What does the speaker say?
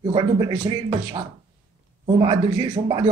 يقعدوا بال20 بالشهر وهم عند الجيش، ومن بعد.